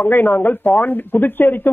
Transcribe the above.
பங்கை நாங்கள் புதுச்சேரிக்கும்.